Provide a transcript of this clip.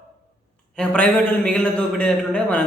Private వాళ్ళు మిగిలిన దోపిడీ ఎట్లుంటే మనం.